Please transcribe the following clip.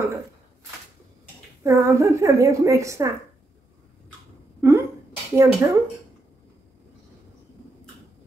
Prova pra ver como é que está. E então?